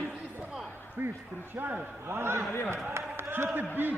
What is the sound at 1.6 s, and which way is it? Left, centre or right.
Speech, right.